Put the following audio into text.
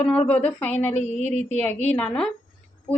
ನೋಡ್ಬೋದು, ಫೈನಲಿ ಈ ರೀತಿಯಾಗಿ ನಾನು.